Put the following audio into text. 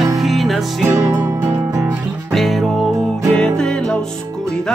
Imaginación, pero huye de la oscuridad.